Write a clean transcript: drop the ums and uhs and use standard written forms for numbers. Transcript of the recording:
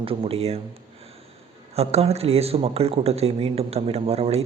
முடிய. அக்காலத்தில் இயேசு மக்கள் கூட்டத்தை மீண்டும் தம்மிடம் வரவழைத்து.